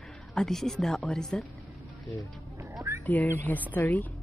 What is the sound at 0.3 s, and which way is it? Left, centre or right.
A woman's voice, centre.